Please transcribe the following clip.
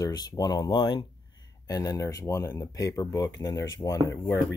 There's one online, and then there's one in the paper book, and then there's one wherever.